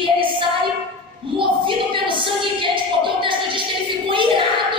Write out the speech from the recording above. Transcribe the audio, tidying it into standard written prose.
Ele sai movido pelo sangue quente, porque o texto diz que ele ficou irado.